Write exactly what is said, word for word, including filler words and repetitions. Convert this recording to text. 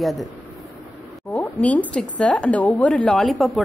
இப்போது நீம் ஸ்டிக்ஸை அந்த ஒவ்வொரு லாலிபப்போட